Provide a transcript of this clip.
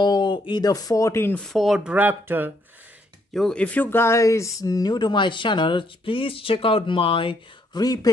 Or either 14 Ford Raptor. If you guys new to my channel, please check out my repaint.